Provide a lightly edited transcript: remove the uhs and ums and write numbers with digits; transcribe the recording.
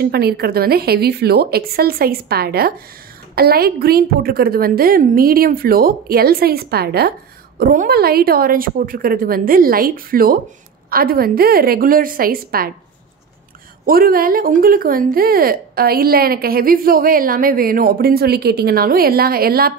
பண்ணியிருக்கிறது வந்து heavy flow XL size pad. Light green போட்டிருக்கிறது வந்து medium flow L size pad. ரொம்ப லைட் ஆரஞ்சு போட்டிருக்கிறது வந்து லைட் ஃப்ளோ, அது வந்து regular size bad. ஒருவேளை உங்களுக்கு வந்து இல்லை எனக்கு ஹெவி ஃப்ளோவே எல்லாமே வேணும் அப்படின்னு சொல்லி கேட்டிங்கனாலும் எல்லா